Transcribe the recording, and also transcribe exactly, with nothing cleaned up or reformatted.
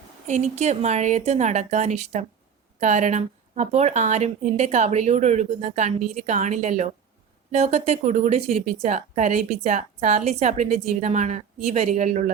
എനിക്ക് മഴയത്ത് നടക്കാനിഷ്ടം. കാരണം അപ്പോൾ ആരും എന്റെ കവിളിലൂടൊഴുകുന്ന കണ്ണീര് കാണില്ലല്ലോ. ലോകത്തെ കുടുകുടെ ചിരിപ്പിച്ച, കരയിപ്പിച്ച ചാർലി ചാപ്ലിന്റെ ജീവിതമാണ് ഈ വരികളിലുള്ളത്.